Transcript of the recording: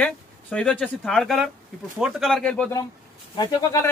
So ఇది వచ్చేసి third colour. ఇప్పుడు ఫోర్త్ కలర్కి వెళ్ళిపోతున్నాం. ప్రతి ఒక్క కలర్.